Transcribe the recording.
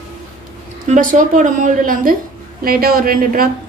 நம்ம சோப்போட மோல்டில் வந்து லைட்டாக ஒரு 2 ட்ராப்.